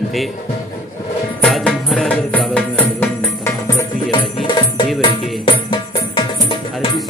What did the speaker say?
ರಾಜ ಮಹಾರಾಜರ ಕಾಲದಿಂದ ನಡೆದಂತಹ ಪ್ರಕ್ರಿಯೆಯಾಗಿ ದೇವರಿಗೆ ಅರ್ಪಿಸುವ.